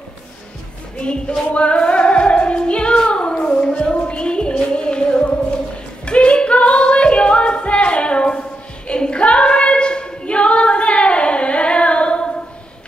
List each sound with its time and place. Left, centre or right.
0.9 s speech: left
1.5 s music: left